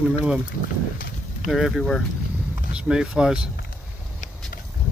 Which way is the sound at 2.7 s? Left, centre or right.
Centre.